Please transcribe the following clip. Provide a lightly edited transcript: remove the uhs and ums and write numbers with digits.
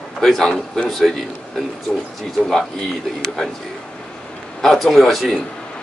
非常分水岭、很具重大意义的一个判决，它的重要性。